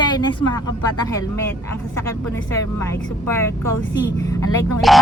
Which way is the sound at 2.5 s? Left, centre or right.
Centre.